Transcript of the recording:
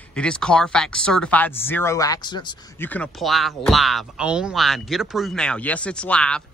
It is Carfax certified, zero accidents. You can apply live online. Get approved now. Yes, it's live.